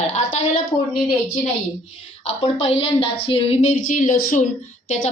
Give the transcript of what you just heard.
आता ह्याला फोडणी द्यायची नाही. आपण पहिल्यांदाच हिरवी मिरची, लसूण त्याचा.